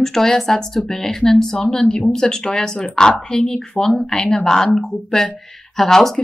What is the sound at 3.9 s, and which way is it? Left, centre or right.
Speech, centre.